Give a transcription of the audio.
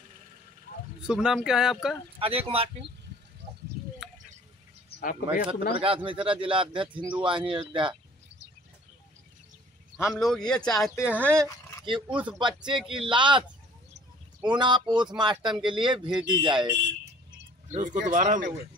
शुभ नाम क्या है आपका? अजय कुमार सिंह। आपका मैं सत्यप्रकाश मिश्रा, जिला अध्यक्ष हिंदू वाहिनी अयोध्या। हम लोग ये चाहते हैं कि उस बच्चे की लाश पुनः पोस्टमार्टम के लिए भेजी जाए, उसको दोबारा।